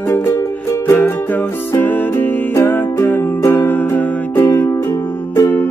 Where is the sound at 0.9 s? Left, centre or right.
Left.